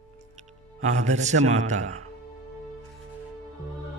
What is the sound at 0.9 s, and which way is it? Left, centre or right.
A man's voice, right.